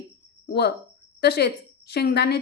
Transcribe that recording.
व तसेच शेंगदाणे.